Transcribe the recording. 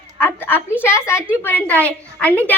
आपली शाळा सातवीपर्यंत आहे आणि त्या.